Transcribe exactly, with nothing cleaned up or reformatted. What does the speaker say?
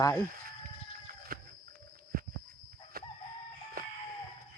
Tae.